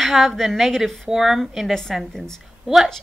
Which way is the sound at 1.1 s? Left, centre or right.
Centre.